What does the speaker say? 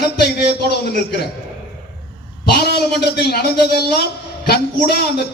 கனத்த இதயத்தோடு வந்து நிற்கிறேன். பாராளுமன்றத்தில் நடந்ததெல்லாம் கண்கூட அந்த